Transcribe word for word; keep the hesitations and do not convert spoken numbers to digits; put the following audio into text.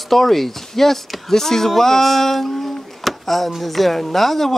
Storage. Yes, this is Ah, one, and there another one.